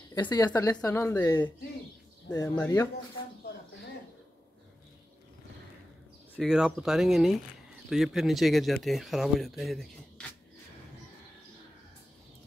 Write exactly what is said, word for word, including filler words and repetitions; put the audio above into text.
Este ya está listo, ¿no? De, de amarillo. Si अगर आप उतारेंगे नहीं तो ये फिर नीचे गिर जाते हैं, ख़राब हो जाता है। ये देखिए।